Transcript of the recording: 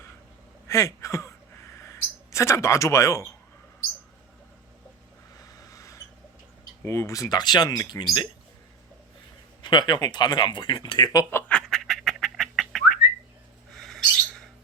해. 살짝 놔줘봐요. 오, 무슨 낚시하는 느낌인데? 뭐야, 형 반응 안 보이는데요?